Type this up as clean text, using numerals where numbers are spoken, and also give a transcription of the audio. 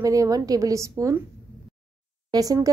मैंने 1 table spoon लहसुन का।